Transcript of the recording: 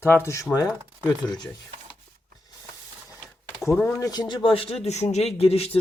Tartışmaya götürecek. Konunun ikinci başlığı düşünceyi geliştirme.